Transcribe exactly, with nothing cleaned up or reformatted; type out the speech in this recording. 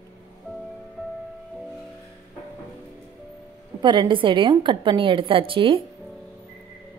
இப்போ ரெண்டு சைடையும் கட் பண்ணி எடுத்தாச்சு.